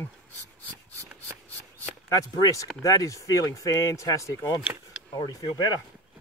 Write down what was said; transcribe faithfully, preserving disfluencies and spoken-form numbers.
That's brisk. That is feeling fantastic. I'm, I already feel better.